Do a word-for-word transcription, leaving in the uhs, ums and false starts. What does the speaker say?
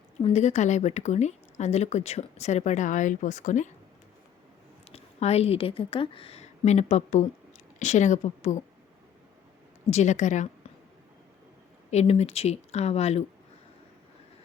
ముందుగా కళాయి పెట్టుకొని అందులో కొంచెం సరిపడా ఆయిల్ పోసుకొని, ఆయిల్ హీట్ అయ్యాక మినపప్పు, శనగపప్పు, జీలకర్ర, ఎండుమిర్చి, ఆవాలు.